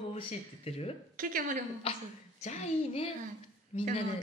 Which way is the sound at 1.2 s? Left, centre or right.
Right.